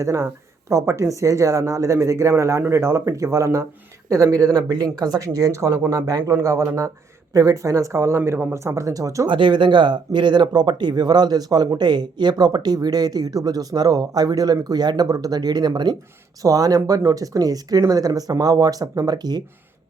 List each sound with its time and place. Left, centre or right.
0.0 s speech: right
4.1 s speech: right
6.1 s speech: right
6.3 s speech: right
9.2 s speech: right
16.4 s speech: right